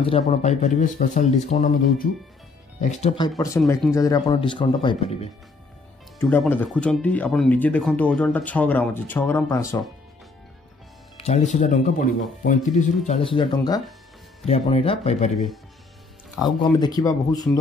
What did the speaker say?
ଆପଣ ପାଇପାରିବେ। Special discount ଆମେ ଦେଉଛୁ। ଏକ୍ସଟ୍ରା 5% ମେକିଂ ଚାର୍ଜରେ ଆପଣ ଡିସକାଉଣ୍ଟ ପାଇପାରିବେ। ଯେଉଁଟା ଆପଣ ଦେଖୁଛନ୍ତି, ଆପଣ ନିଜେ ଦେଖନ୍ତୁ, ଓଜନଟା 6 ଗ୍ରାମ ଅଛି, 6 ଗ୍ରାମ 500, 40,000 ଟଙ୍କା ପଡ଼ିବ। 35ରୁ 40,000 ଟଙ୍କାରେ ଆପଣ ଏଇଟା ପାଇପାରିବେ। ଆଗକୁ ଆମେ ଦେଖିବା ବହୁତ ସୁନ୍ଦର।